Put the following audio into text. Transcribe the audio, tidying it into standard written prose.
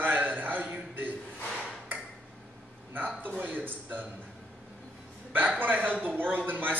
That how you did. Not the way it's done. Back when I held the world in my